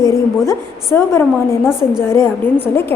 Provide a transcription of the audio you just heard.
எரியும் போது சிவபெருமான் என்ன செஞ்சார் அப்படின்னு சொல்லி.